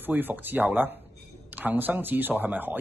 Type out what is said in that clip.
恢復之後啦，恒生指數係咪可